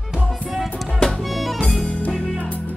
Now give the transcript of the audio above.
Você quando era do mundo, vivia.